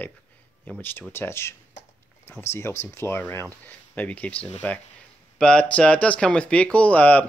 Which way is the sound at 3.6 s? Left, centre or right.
Left.